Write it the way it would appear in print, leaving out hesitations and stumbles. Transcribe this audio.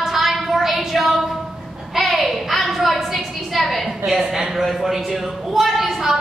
Time for a joke. Hey, Android 67. Yes, Android 42. What is